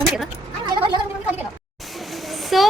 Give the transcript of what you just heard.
So.